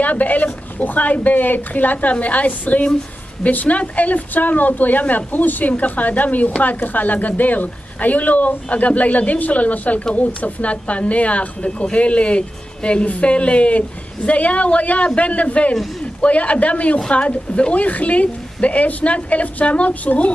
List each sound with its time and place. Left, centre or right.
0.0 s speech: left